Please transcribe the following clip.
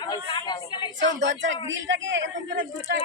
সব দরজা গ্রিলটাকে এরকম করে দুটা।